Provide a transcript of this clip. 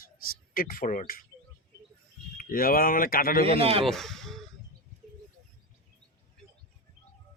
Straight forward. এ আবার আমরা কাটা ঢোকানো। ওহ।